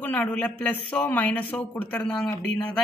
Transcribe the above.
நடுவில் ப்ளஸ்ஸோ மைனஸோ கொடுத்துருந்தாங்க அப்படின்னா தான்.